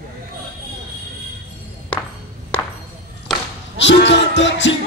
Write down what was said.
Sukanta.